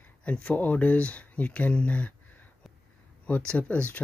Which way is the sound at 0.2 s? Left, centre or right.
Left.